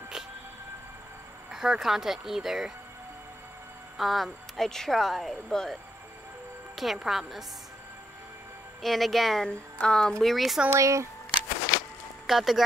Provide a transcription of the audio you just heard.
her content either. I try, but can't promise. And again, we recently got the